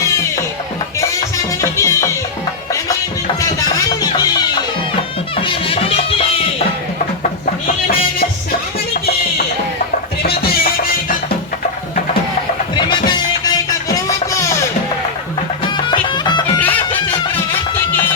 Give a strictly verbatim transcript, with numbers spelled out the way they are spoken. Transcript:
కేశవునికి, నెమలి పింఛదారునికి, నరునికి, నీలమేఘ శ్యామునికి, త్రిమత ఏకైక త్రిమత ఏకైక గురువుకు, రాజ చక్రవర్తికి.